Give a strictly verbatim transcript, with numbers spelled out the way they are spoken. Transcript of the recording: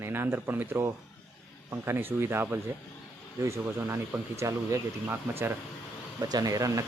એના અંદર પણ મિત્રો પંખાની સુવિધા આપેલ છે. જોઈ શકો છો, નાની પંખી ચાલુ છે, જેથી માખ મચ્છર બચ્ચાને હેરાન ન.